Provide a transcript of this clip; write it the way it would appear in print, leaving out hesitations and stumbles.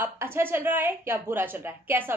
अब अच्छा चल रहा है या बुरा चल रहा है, कैसा।